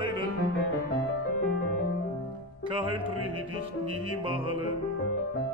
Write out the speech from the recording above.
Kein Predigt niemalen.